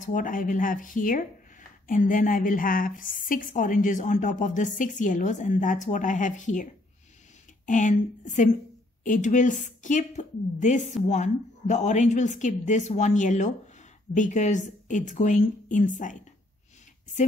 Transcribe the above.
What I will have here. And then I will have 6 oranges on top of the 6 yellows, and that's what I have here. And it will skip this one, the orange will skip this one yellow because it's going inside.